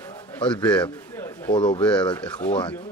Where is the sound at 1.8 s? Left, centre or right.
Centre.